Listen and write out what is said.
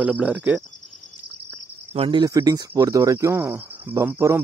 அவைலபிளாக இருக்குது. வண்டியில் ஃபிட்டிங்ஸ் பொறுத்த வரைக்கும் பம்பரும்.